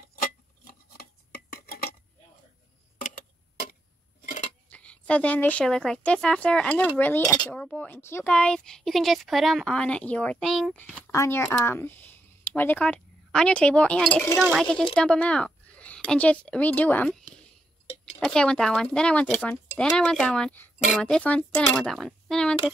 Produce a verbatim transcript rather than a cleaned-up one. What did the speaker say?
So then they should look like this after, and they're really adorable and cute, guys. You can just put them on your thing, on your, um, what are they called? On your table, and if you don't like it, just dump them out and just redo them. Let's say I want that one, then I want this one, then I want that one, then I want this one, then I want that one, then I want this.